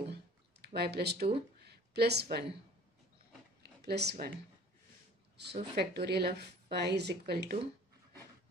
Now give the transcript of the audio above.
Y plus 2 plus 1 plus 1. So factorial of y is equal to